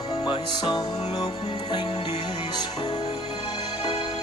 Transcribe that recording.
Mai sau lúc anh đi rồi.